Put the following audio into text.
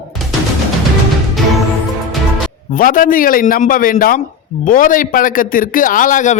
வதந்திகளை நம்ப வேண்டாம், போதை பழக்கத்திற்கு ஆளாக.